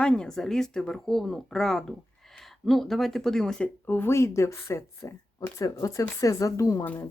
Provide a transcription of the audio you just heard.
Залізти в Верховну Раду. Ну, давайте подивимося, вийде все це. Оце все задумане.